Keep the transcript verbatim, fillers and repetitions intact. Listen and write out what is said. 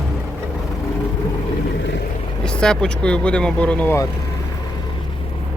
І з цепочкою будемо боронувати.